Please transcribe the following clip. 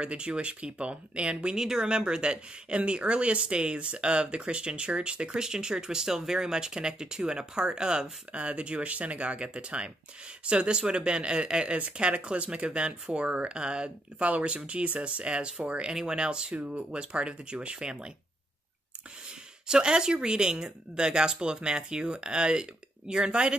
The Jewish people. And we need to remember that in the earliest days of the Christian church, the Christian church was still very much connected to and a part of the Jewish synagogue at the time. So this would have been as cataclysmic event for followers of Jesus as for anyone else who was part of the Jewish family. So as you're reading the Gospel of Matthew, you're invited